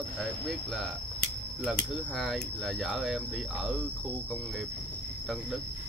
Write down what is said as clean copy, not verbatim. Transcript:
Có thể biết là lần thứ hai là vợ em đi ở khu công nghiệp Tân Đức.